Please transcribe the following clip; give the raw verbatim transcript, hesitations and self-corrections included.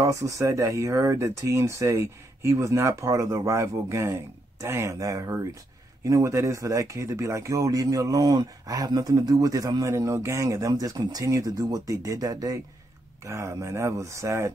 Also said that he heard the teen say he was not part of the rival gang. Damn, that hurts. You know what that is for that kid to be like, yo, leave me alone. I have nothing to do with this. I'm not in no gang. And them just continue to do what they did that day. God, man, that was sad.